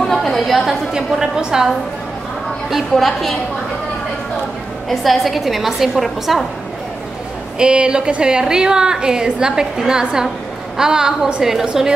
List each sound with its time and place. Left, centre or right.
0.0 s chatter: centre
0.9 s a woman's voice: centre
2.9 s a woman's voice: centre
4.8 s a woman's voice: centre
7.5 s a woman's voice: centre